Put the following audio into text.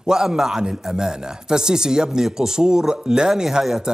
وأما عن الأمانة فالسيسي يبني قصور لا نهاية.